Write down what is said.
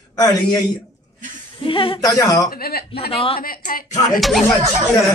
2011，大家好。没，还没开。来，再来。